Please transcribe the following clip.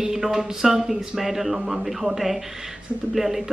I någon sötningsmedel om man vill ha det. Så att det blir lite.